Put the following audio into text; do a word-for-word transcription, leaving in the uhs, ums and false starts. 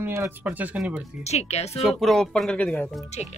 अलग से परचेस करनी पड़ती है। ठीक है। सो पूरा ओपन करके दिखाया था। ठीक है।